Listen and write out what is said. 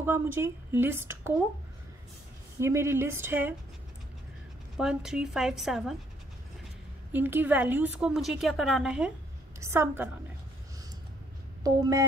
होगा मुझे लिस्ट को, ये मेरी लिस्ट है 1 3 5 7, इनकी वैल्यूज़ को मुझे क्या कराना है, सम कराना है। तो मैं